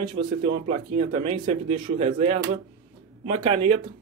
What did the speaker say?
Você ter uma plaquinha também, sempre deixo reserva. Uma caneta.